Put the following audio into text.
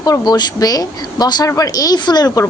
উপর বসবে, বসার পর এই ফুলের উপর।